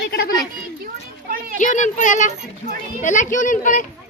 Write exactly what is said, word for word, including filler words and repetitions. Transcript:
ಈ ಕಡೆ ಬನ್ನಿ. ಕ್ಯೂ ನಿಂತ್ಕೊಳ್ಳಿ ಎಲ್ಲ, ಎಲ್ಲ ಕ್ಯೂ ನಿಂತ್ಕೊಳ್ಳಿ.